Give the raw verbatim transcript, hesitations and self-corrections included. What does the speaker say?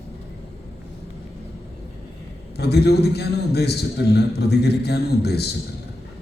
പ്രതിരോധിക്കാനും ഉദ്ദേശിച്ചിട്ടില്ല, പ്രതികരിക്കാനും ഉദ്ദേശിച്ചിട്ടില്ല.